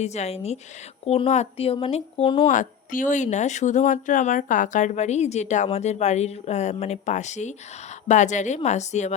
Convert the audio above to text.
যাইনি। কোনো আত্মীয় মানে কোনো আত্মীয়ই না, শুধুমাত্র আমার কাকার বাড়ি, যেটা আমাদের বাড়ির মানে পাশেই বাজারে, মাঝদিয়া।